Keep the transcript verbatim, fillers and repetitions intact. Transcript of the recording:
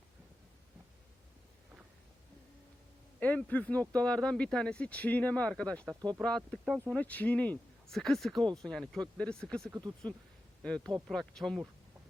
En püf noktalardan bir tanesi çiğneme arkadaşlar. Toprağa attıktan sonra çiğneyin. Sıkı sıkı olsun yani, kökleri sıkı sıkı tutsun e, toprak, çamur.